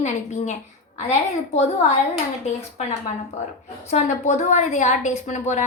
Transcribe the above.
நினைப்பீங்க. அதாவது இது பொது ஆள் நாங்கள் டேஸ்ட் பண்ண போகிறோம். ஸோ அந்த பொது ஆள் இதை யார் டேஸ்ட் பண்ண போகிறாங்க?